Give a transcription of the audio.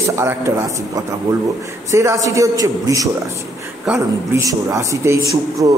আর একটা রাশির কথা বলবো, সেই রাশিটি হচ্ছে বৃষ রাশি। কারণ বৃষ রাশিতেই শুক্র।